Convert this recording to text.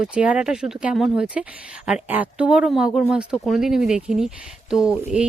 চেহারাটা শুধু কেমন হয়েছে, আর এত বড় মাগুর মাছ তো কোনোদিন আমি দেখিনি। তো এই।